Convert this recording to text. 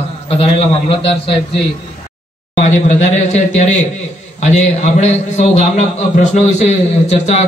પધારેલા મામલતદાર સાહેબશ્રી આજે પધાર્યા છે. ત્યારે આજે આપણે સૌ ગામના પ્રશ્નો વિશે ચર્ચા.